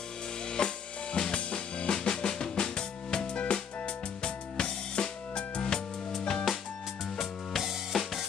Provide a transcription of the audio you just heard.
(no speech)